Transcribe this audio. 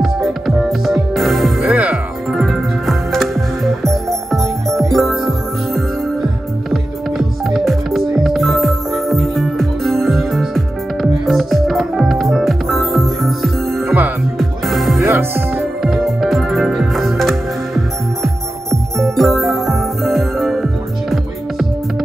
Spin for your same game Yeah. by earning 250 points playing your favorite slot machines. Then play the Wheel Spin Wednesdays game at any promotional kiosk. Masks are preferred for all guests. Come on. If you would like Yes. They are available at any Spin Limit booth on property. Your fortune awaits.